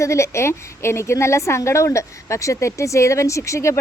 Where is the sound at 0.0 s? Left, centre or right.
Left.